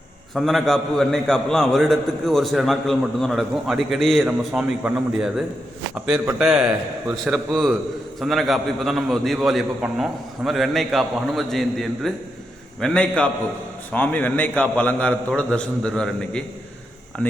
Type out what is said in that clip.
சந்தன காப்பு, வெண்ணெய் காப்புலாம் வருடத்துக்கு ஒரு சில நாட்கள் மட்டும்தான் நடக்கும். அடிக்கடி நம்ம சுவாமிக்கு பண்ண முடியாது. அப்பேற்பட்ட ஒரு சிறப்பு சந்தன காப்பு இப்போ தான் நம்ம தீபாவளி எப்போ பண்ணோம். அது மாதிரி வெண்ணெய் காப்பு, ஹனும ஜெயந்தி என்று வெண்ணெய் காப்பு, சுவாமி வெண்ணெய் காப்பு அலங்காரத்தோடு தரிசனம் தருவார் இன்னைக்கு.